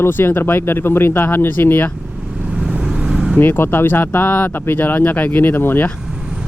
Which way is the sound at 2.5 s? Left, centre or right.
Centre.